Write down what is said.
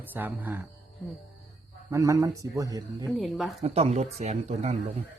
35มันสิบ่เห็นเด้ มันเห็นปะ มันต้องลดแสงตัวนั้นลง